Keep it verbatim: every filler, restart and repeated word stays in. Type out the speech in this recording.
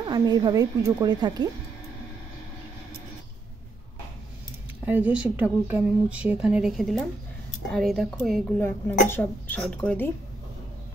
আমি এইভাবেই পুজো করে থাকি। আর এই যে শিব ঠাকুরকে আমি মুছিয়ে এখানে রেখে দিলাম। আর এই দেখো, এগুলো এখন আমি সব সাইড করে দিই।